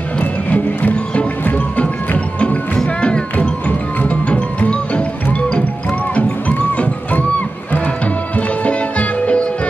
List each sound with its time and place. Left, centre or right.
0.2 s music: left
2.4 s music: left
6.8 s music: left
8.4 s music: left